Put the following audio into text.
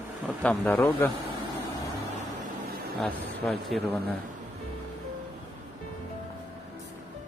Вот там дорога асфальтированная.